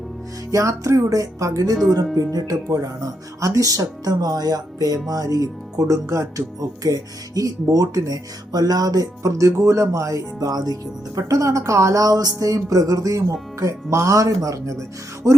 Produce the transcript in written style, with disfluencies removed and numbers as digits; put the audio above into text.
യാത്രയുടെ പകുതി ദൂരം പിന്നിട്ടപ്പോഴാണ് അതിശക്തമായ പേമാരിയും കൊടുങ്കാറ്റും ഒക്കെ ഈ ബോട്ടിനെ വല്ലാതെ പ്രതികൂലമായി ബാധിക്കുന്നത്. പെട്ടെന്നാണ് കാലാവസ്ഥയും പ്രകൃതിയും ഒക്കെ മാറി മറിഞ്ഞത്. ഒരു